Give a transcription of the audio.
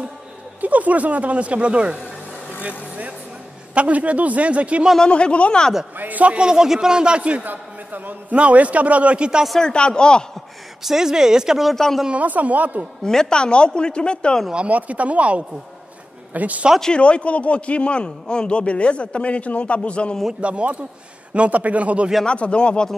Que configuração nós tá fazendo esse carburador? Giclée 200, né? Tá com Giclée 200 aqui, mano, não regulou nada. Só colocou aqui pra andar aqui. Não, esse carburador aqui tá acertado. Ó, pra vocês verem, esse carburador tá andando na nossa moto, metanol com nitrometano. A moto que tá no álcool. A gente só tirou e colocou aqui, mano, andou, beleza? Também a gente não tá abusando muito da moto, não tá pegando rodovia nada, só deu uma volta no